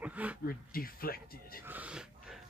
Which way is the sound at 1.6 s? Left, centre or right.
Centre.